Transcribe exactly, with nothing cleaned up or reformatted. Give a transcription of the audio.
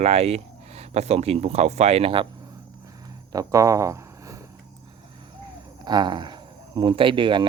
ไลท์ผสมหินภูเขาไฟนะครับ แล้วก็ อ่ามูลไส้เดือน